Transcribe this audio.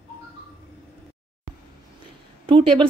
2 table.